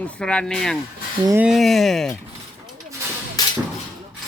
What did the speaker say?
สระเนียง นี่